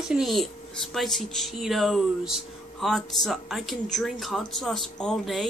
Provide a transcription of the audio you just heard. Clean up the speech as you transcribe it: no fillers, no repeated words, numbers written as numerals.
I can eat spicy Cheetos, hot sauce. I can drink hot sauce all day.